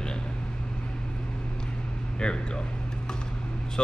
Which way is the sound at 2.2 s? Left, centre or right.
Left.